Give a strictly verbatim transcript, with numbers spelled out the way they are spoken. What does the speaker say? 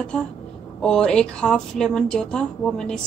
था और एक हाफ लेमन जो था वो मैंने।